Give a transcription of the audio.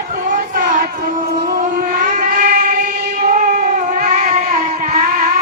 ચોથું મંગળિયું.